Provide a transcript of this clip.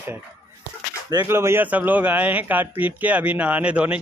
देख लो भैया, सब लोग आए हैं काट पीट के, अभी नहाने धोने।